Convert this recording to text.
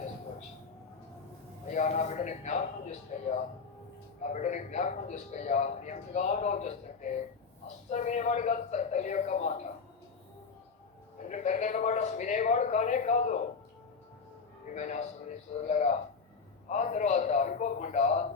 చేసుకోవచ్చు. అయ్యా, నా బిడ్డని జ్ఞాపకం చేసుకోయ్యా, నా బిడ్డని జ్ఞాపకం చేసుకోయ్యా అని ఎంతగానో చేస్తుంటే అస్సలు వినేవాడు కాదు తల్లి యొక్క మాట. తండ్రి తల్లి మాట అసలు వినేవాడు కానే కాదు. ప్రియమైన సోదరి సోదరులారా, ఆ తర్వాత అనుకోకుండా.